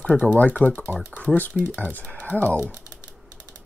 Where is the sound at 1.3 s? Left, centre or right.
Centre.